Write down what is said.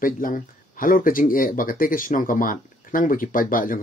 Peit lang halor ka jingeh ba katei ka shnong ka mad, khnang ba ki paidbah jong